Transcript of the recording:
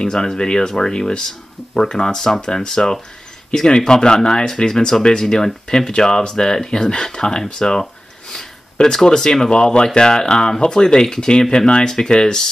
Things on his videos where he was working on something. So he's going to be pumping out knives, but he's been so busy doing pimp jobs that he hasn't had time. So, but it's cool to see him evolve like that. Hopefully they continue to pimp knives, because